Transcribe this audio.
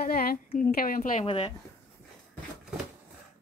There, you can carry on playing with it.